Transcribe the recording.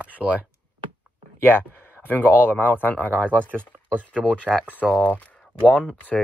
Actually. Yeah, I think I've got all of them out, haven't I, guys? Let's double check. So, 1, 2,